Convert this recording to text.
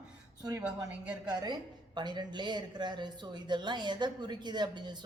சூரிய பகவான் எங்கே இருக்காரு? 12லயே இருக்கிறாரு. ஸோ இதெல்லாம் எதை குறிக்குது அப்படின்னு.